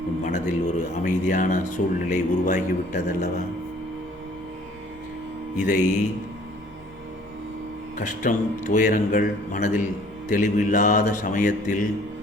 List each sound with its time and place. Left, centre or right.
0.3 s a man's voice: left
5.6 s a man's voice: left
7.9 s a man's voice: left